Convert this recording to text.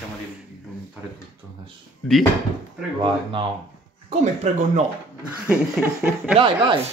Stiamo di buttare tutto adesso. Di? Prego. Vai, no. Come prego no? Dai, vai.